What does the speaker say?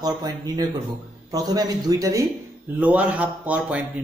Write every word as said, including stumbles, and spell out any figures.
Power point নির্ণয় করব। প্রথমে আমি দুইটারই lower half power point.